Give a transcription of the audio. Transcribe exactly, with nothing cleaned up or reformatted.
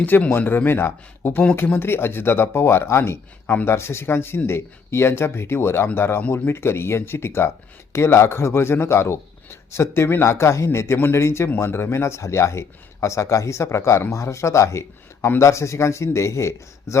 चे मन रमेना. उपमुख्यमंत्री अजितदादा पवार आणि आमदार शशिकांत शिंदे यांच्या भेटीवर आमदार अमोल मिटकरी यांची टीका, केला खळबळजनक आरोप. सत्तेविना काही नेते मंडळींचे मन रमेना झाले आहे, असा काहीसा प्रकार महाराष्ट्रात आहे. आमदार शशिकांत शिंदे हे.